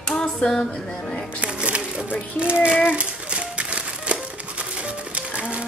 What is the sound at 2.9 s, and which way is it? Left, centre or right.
Crumpling, right.